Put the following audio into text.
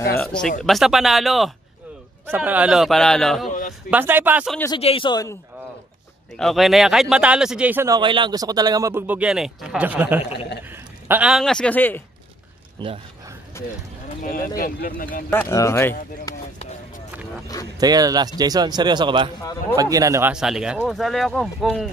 Basta panalo. Basta panalo, panalo. Basta ipasok nyo si Jason. Okay na yan. Kahit matalo si Jason, okay lang. Gusto ko talaga mabugbog yan eh. Joke lang. Ang angas kasi. Ano? Okay. Sige, last. Jason, seryoso ka ba? Pag ginano ka, sali ka? Oo, sali ako. Kung